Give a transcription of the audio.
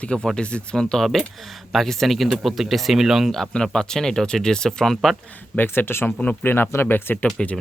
থেকে 46 পর্যন্ত হবে। পাকিস্তানি কিন্তু প্রত্যেকটা সেমি লং আপনারা পাচ্ছেন। এটা হচ্ছে ড্রেসের front part, back সাইডটা সম্পূর্ণ প্লেন, আপনারা ব্যাক সাইডটাও পেয়ে যাবেন।